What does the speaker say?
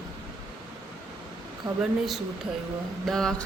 ખબર નહીં શું થયું. દવા.